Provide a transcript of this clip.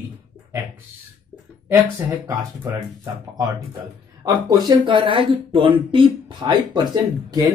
X, X है cost price of article. अब question कह रहा है कि 25% गेन।